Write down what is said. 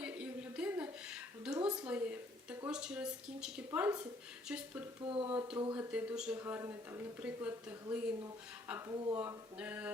І в людини, в дорослої, також через кінчики пальців щось потрогати дуже гарне, там, наприклад, глину або.